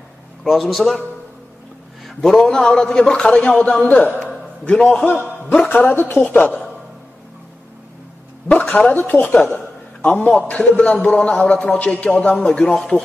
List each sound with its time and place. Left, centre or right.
0.4 s a man's voice: centre
2.0 s a man's voice: centre; by 4.1 s left
5.7 s speech: left
8.5 s speech: left
10.0 s a man's voice: left